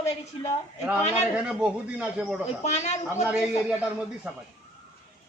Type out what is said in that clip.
বেরিয়েছিল। এরা আপনার এখানে বহুদিন আছে বড় সাপ। ওই পানার উপর আপনার এই এরিয়াটার মধ্যেই সাপ আছে।